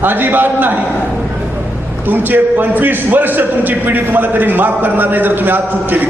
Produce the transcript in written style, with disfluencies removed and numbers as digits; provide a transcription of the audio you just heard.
अजिबात नाही. तुमचे 25 वर्ष तुमची पिढी तुम्हाला कधी माफ करणार नाही जर तुम्ही आज चूक केली.